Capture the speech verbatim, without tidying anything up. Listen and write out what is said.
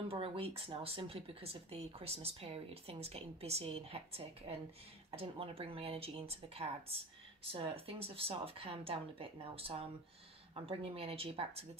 Number of weeks now, simply because of the Christmas period, things getting busy and hectic, and I didn't want to bring my energy into the cards. So things have sort of calmed down a bit now, so I'm, I'm bringing my energy back to the